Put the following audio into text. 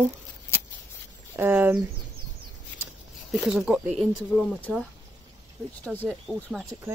Because I've got the intervalometer, which does it automatically.